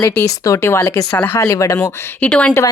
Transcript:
Qualities తోటి వాళ్ళకి సలహాలు ఇవ్వడము, ఇటువంటివన్నీ.